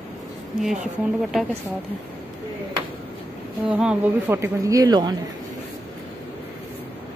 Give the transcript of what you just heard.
ये शिफॉन दुपट्टा के साथ है। तो हाँ, वो भी 40%। ये लॉन है।